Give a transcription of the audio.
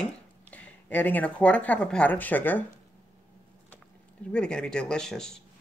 Adding in a quarter cup of powdered sugar. It's really going to be delicious.